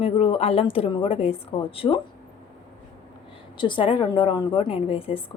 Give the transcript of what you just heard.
మీరు అల్లం తురుము కూడా వేసుకోవచ్చు. చూసారా, రెండో రౌండ్ కూడా నేను వేసేసుకున్నాను.